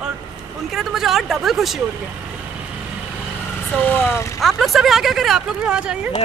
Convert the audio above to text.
और उनके लिए तो मुझे और डबल खुशी हो रही है। आप लोग सब यहाँ क्या करें, आप लोग भी वहाँ जाइए।